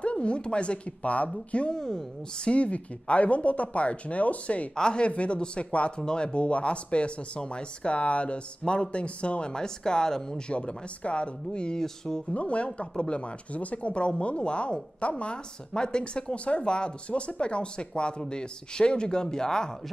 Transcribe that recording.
É muito mais equipado que um Civic. Aí vamos pra outra parte, né? Eu sei, a revenda do C4 não é boa, as peças são mais caras, manutenção é mais cara, mão de obra é mais cara, tudo isso. Não é um carro problemático. Se você comprar o manual, tá massa, mas tem que ser conservado. Se você pegar um C4 desse, cheio de gambiarra,